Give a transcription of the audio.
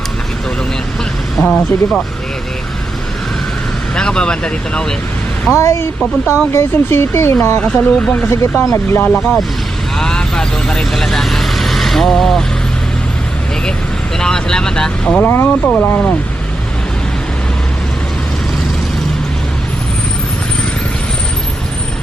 Laking tulong yan. Ah, sige po. Sige, sige. Saan ka babanta dito na uwi? Ay, papunta akong Quezon City. Nakasalubong kasi kita, naglalakad. Ah, pa, doon ka rin pala sana. Oo. Sige, ito na ako. Salamat ah. Ah, wala nga naman po, wala nga naman.